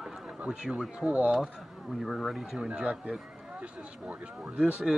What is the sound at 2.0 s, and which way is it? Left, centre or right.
Speech, centre.